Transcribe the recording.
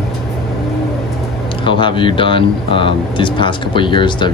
How have you done these past couple of years that